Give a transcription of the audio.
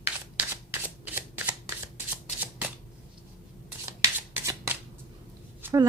For